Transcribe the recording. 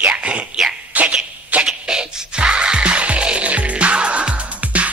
Yeah, kick it, kick it. It's time!